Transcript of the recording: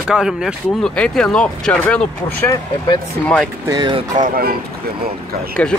Кажем нещо умно. Ето едно червено Порше. Ебете си майката, това е най-умното, къде мога да кажа. Кажи.